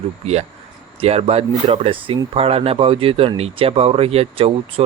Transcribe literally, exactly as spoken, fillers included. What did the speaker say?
રૂપિયા. ત્યારબાદ મિત્રો, આપણે સિંગફાળાના ભાવ જોઈએ તો નીચા ભાવ રહ્યા ચૌદસો.